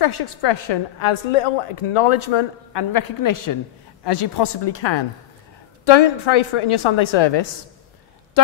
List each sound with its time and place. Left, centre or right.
0.0 s speech: left